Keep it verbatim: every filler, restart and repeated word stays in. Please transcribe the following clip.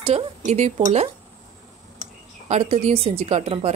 இதே போல் அடுத்ததையும் செஞ்சு காட்டுறேன் பாருங்கள்.